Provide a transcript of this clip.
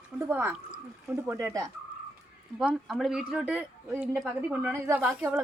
കൊണ്ടുപോവാം, കൊണ്ടുപോട്ടെ കേട്ടാ. അപ്പം നമ്മൾ വീട്ടിലോട്ട് ഇതിന്റെ പകുതി കൊണ്ടുപോകണം. ഇതാ ബാക്കി അവളെ.